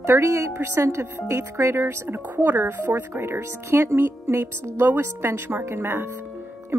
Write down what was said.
38% of eighth graders and a quarter of fourth graders can't meet NAEP's lowest benchmark in math.